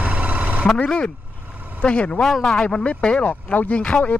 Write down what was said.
มันไม่ลื่น จะเห็นว่าลายมันไม่เป๊ะหรอก เรายิงเข้า